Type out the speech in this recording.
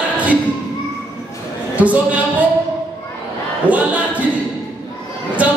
Tusome hapo. Walakini.